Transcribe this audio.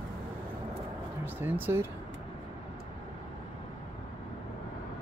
There's the inside.